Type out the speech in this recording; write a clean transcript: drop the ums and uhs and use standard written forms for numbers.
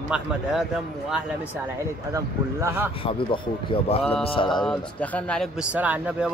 أحمد آدم، وأحلى مسا على عيله آدم كلها. حبيب أخوك يابا، أحلى مسا على عيونك. دخلنا عليك بالصلاة على النبي يابا.